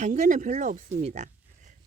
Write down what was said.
당근은 별로 없습니다.